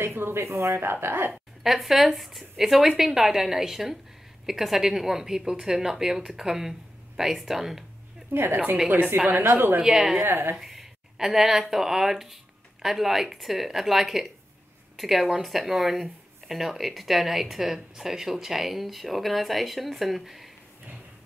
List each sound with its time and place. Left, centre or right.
0.0 s speech: right
1.0 s a woman's voice: right
1.3 s a woman's voice: centre
8.3 s a woman's voice: right
9.3 s a woman's voice: right
9.8 s a woman's voice: centre
10.2 s a woman's voice: right
10.5 s a woman's voice: centre